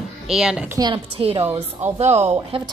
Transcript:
And a can of potatoes, although I have a